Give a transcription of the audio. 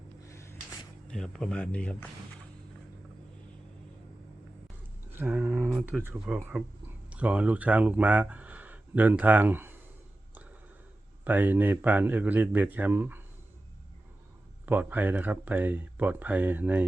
นี่ครับประมาณนี้ครับ สาธุเจ้าพ่อครับขอให้ลูกช้างลูกม้า เดินทาง ไปเนปาลเอเวอเรสต์ base camp ปลอดภัยนะครับ ไปปลอดภัยใน